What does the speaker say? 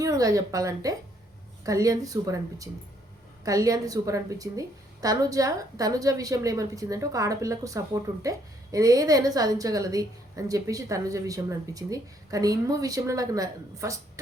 జెన్యూన్గా చెప్పాలంటే కళ్యాణ్ది సూపర్ అనిపించింది. కళ్యాణ్ది సూపర్ అనిపించింది. తనుజ విషయంలో ఏమనిపించింది అంటే ఒక ఆడపిల్లకు సపోర్ట్ ఉంటే ఏదైనా సాధించగలది అని చెప్పేసి తనుజ విషయంలో అనిపించింది. కానీ ఇమ్ము విషయంలో నాకు ఫస్ట్.